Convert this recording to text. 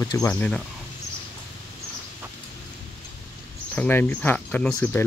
ປັດຈຸບັນນີ້ເນາະ. ທາງໃນມີພະກັບໜັງສືໃບ